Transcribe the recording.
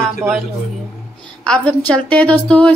हाँ, बॉयल हो गया। अब हम चलते हैं दोस्तों।